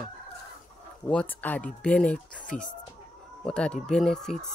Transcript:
What are the benefits? What are the benefits?